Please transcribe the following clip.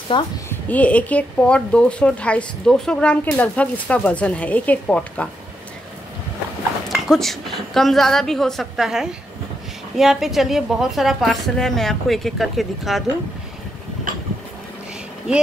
का। ये एक एक पॉट 200 250 200 ग्राम के लगभग इसका वज़न है एक एक पॉट का, कुछ कम ज़्यादा भी हो सकता है। यहाँ पे चलिए बहुत सारा पार्सल है, मैं आपको एक एक करके दिखा दूँ। ये।